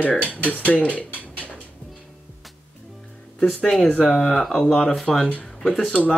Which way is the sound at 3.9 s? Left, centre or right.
Centre.